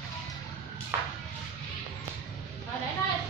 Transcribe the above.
Rồi để đó.